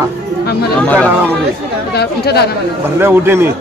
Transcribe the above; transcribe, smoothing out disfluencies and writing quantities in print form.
आम्हाला. तुमच्या दारामध्ये. आमच्या दारामध्ये. भरल्या ओटीने.